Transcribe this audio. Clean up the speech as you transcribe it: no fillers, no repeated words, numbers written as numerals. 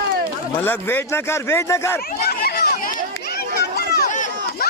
Malak wait ना कर, wait ना कर।